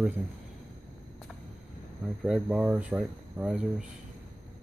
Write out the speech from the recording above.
Everything. Right drag bars, right risers.